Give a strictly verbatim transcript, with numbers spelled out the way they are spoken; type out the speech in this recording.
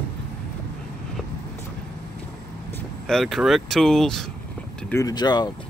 Had the correct tools to do the job.